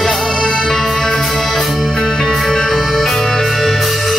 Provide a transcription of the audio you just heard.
(no speech)